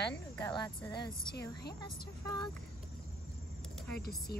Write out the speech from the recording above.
We've got lots of those too. Hey, Mr. Frog. Hard to see.